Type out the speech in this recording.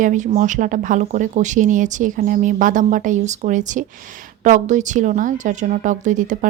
আমি মশলাটা ভালো করে কষিয়ে নিয়েছি। এখানে আমি বাদাম বাটা ইউজ করেছি, টক দই ছিল না, যার জন্য টক দই দিতে।